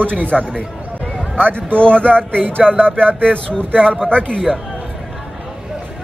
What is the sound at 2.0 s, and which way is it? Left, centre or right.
Speech, left.